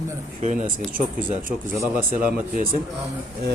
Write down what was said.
Köyündensiniz. Çok güzel, çok güzel. Allah selamet versin. Amin.